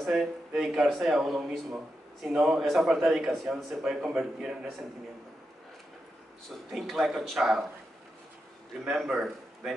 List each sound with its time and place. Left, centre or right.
0.0 s a man's voice: centre
6.5 s a man's voice: centre
8.8 s a man's voice: centre